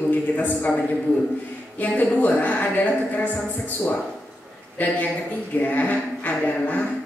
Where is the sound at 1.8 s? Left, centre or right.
Left.